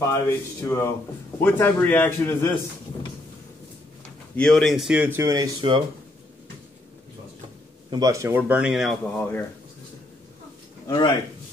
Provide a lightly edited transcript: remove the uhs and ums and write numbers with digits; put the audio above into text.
5H2O. What type of reaction is this? Yielding CO2 and H2O? Combustion. Combustion. We're burning an alcohol here. All right.